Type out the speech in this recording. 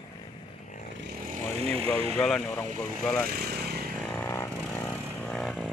Wah, ini ugal-ugalan nih, orang ugal-ugalan.